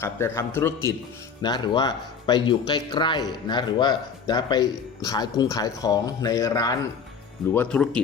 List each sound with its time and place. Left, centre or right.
0.0 s speech: centre